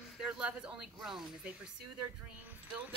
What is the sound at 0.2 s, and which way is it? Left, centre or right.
Speech, centre.